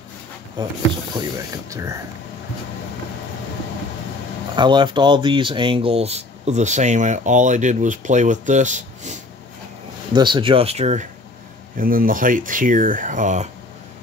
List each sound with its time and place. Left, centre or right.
0.6 s speech: centre
4.6 s speech: centre
10.1 s speech: centre